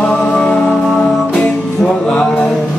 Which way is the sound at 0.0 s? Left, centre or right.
Left.